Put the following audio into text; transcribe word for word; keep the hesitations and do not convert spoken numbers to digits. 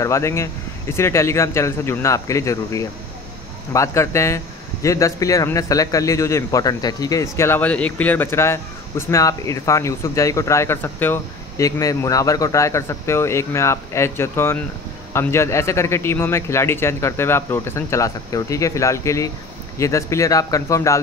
करवा देंगे, इसलिए टेलीग्राम चैनल से जुड़ना आपके लिए ज़रूरी है। बात करते हैं, ये दस प्लेयर हमने सेलेक्ट कर लिए जो जो इंपॉर्टेंट है, ठीक है। इसके अलावा जो एक प्लेयर बच रहा है उसमें आप इरफान यूसुफ जाई को ट्राई कर सकते हो, एक में मुनावर को ट्राई कर सकते हो, एक में आप एच जथोन, अमजद, ऐसे करके टीमों में खिलाड़ी चेंज करते हुए आप रोटेशन चला सकते हो, ठीक है। फिलहाल के लिए ये दस प्लेयर आप कंफर्म डाल।